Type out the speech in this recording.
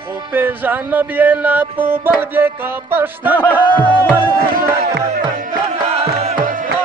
خو پېژنم یې نه په بل بې کا پښتنه.